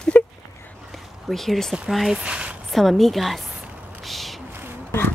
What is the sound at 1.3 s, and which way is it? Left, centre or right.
Speech, centre.